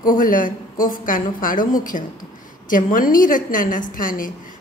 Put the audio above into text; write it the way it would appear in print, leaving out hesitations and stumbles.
Kohler, કોફકાનો ફાળો મુખ્ય હતો, જે મનની રચનાના સ્થાને.